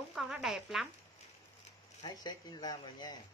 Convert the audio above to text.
Con nó đẹp lắm. Hết set 95 rồi nha.